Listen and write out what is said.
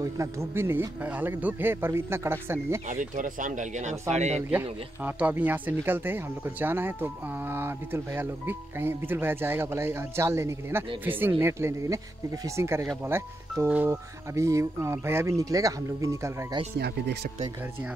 इतना धूप भी नहीं है, हालांकि धूप है पर भी इतना कड़क सा नहीं है। अभी थोड़ा शाम ढल गया ना, शाम ढल गया। हाँ, तो अभी यहाँ से निकलते हैं, हम लोग को जाना है। तो बितुल भैया लोग भी कहीं, बितुल भैया जाएगा बोला जाल लेने के लिए ना, फिशिंग नेट लेने के लिए, क्योंकि फिशिंग करेगा बोला है। तो अभी भैया भी निकलेगा, हम लोग भी निकल रहे हैं गाइस। यहाँ पे देख सकते हैं घर यहाँ।